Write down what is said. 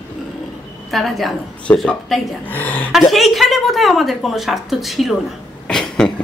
তারা জানো, সবটাই জানো। আর সেইখানে বোধহয় আমাদের কোনো স্বার্থ ছিল না।